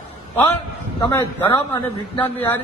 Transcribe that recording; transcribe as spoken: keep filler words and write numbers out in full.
પણ તમે ધર્મ અને વિજ્ઞાનની આ.